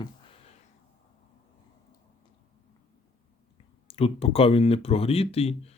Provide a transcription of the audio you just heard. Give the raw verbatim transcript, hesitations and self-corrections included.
Тут поки він не прогрітий.